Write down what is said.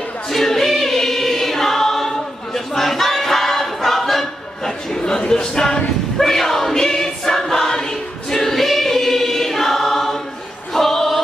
To lean on. You just might have a problem that you'll understand. We all need somebody to lean on.